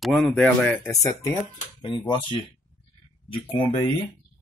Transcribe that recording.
O ano dela é 70, pra quem gosta de Kombi aí.